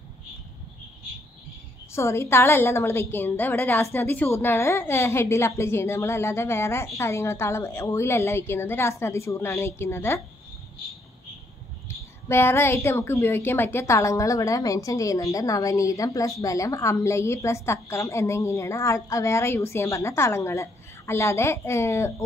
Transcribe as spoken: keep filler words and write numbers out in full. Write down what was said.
Sorry, തളല്ല നമ്മൾ വെക്കുന്നത്. ഇവിടെ രാസ്നാദി ചൂർണ്ണാണ് ഹെഡിൽ അപ്ലൈ ചെയ്യുന്നത്. നമ്മളല്ലാതെ വേറെ കാര്യങ്ങൾ തള ഓയിലല്ല വെക്കുന്നത്, രാസ്നാദി ചൂർണ്ണാണ് വെക്കുന്നത്. വേറെ ആയിട്ട് നമുക്ക് ഉപയോഗിക്കാൻ പറ്റിയ തളങ്ങൾ ഇവിടെ മെൻഷൻ ചെയ്യുന്നുണ്ട്. നവനീതം പ്ലസ് ബലം, അംലകി പ്ലസ് തക്രം എന്നിങ്ങനെയാണ് വേറെ യൂസ് ചെയ്യാൻ പറഞ്ഞ തളങ്ങൾ. അല്ലാതെ.